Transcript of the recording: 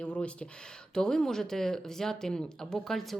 В рості, то ви можете взяти або кальцієву.